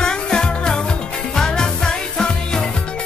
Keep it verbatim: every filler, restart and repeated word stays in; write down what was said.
Hang around, parasite on you.